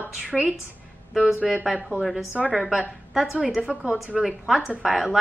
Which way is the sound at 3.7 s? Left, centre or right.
Right.